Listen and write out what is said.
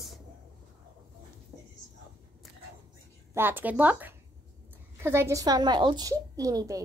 That's good luck. Because I just found my old sheep Beanie Baby.